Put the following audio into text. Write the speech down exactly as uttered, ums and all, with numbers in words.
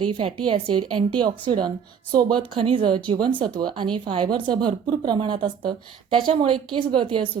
Fatty acid, antioxidant सोबत खनिज, जीवनसत्व आणि फायबरचं भरपूर प्रमाणात असतं. त्याच्यामुळे केस गळती असू.